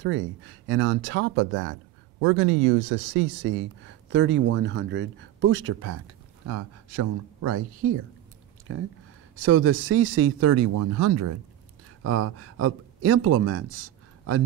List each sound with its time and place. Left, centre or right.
0.0 s speech: right